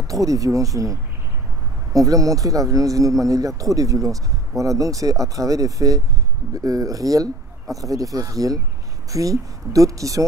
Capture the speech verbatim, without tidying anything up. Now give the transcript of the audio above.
Trop de violence chez nous. On voulait montrer la violence d'une autre manière. Il y a trop de violence. Voilà, donc c'est à travers des faits euh, réels, à travers des faits réels, puis d'autres qui sont.